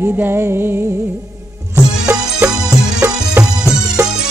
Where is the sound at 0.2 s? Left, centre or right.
Right.